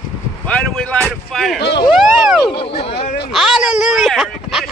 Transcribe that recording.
Why do we light a fire? Woo! Hallelujah!